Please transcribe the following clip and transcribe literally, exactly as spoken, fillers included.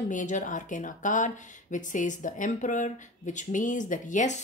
Major Arcana card, which says the Emperor, which means that yes,